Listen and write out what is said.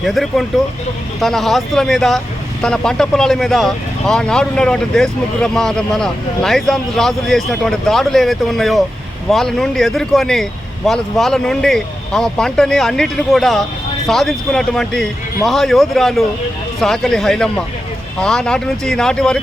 ఎదుర్కొంటూ తన ఆస్తుల మీద, తన పంట పొలాల మీద ఆనాడు ఉన్నటువంటి దేశముఖ మన నైజాం రాజులు చేసినటువంటి దాడులు ఏవైతే ఉన్నాయో వాళ్ళ నుండి ఎదుర్కొని వాళ్ళ నుండి ఆమె పంటని అన్నిటిని కూడా సాధించుకున్నటువంటి మహాయోధురాలు చాకలి ఐలమ్మ. ఆనాటి నుంచి ఈనాటి వరకు.